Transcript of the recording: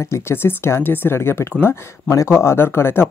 Click చేసి scan చేసి రెడీగా పెట్టుకున్న మన యొక్క ఆధార్ కార్డ్ అయితే.